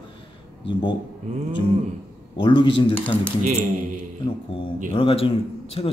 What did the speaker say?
이제 뭐 좀 얼룩이 진 듯한 느낌으로 해놓고 여러 가지 좀 책을.